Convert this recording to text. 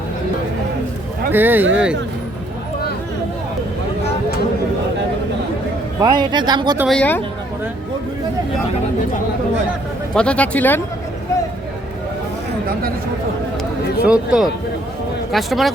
এই এই ভাই, এটার দাম কত ভাইয়া? কত চাচ্ছিলেন? 70। কাস্টমার।